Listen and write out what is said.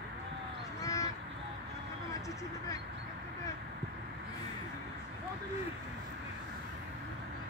Très, très belle attitude, les mecs. Très, très belle.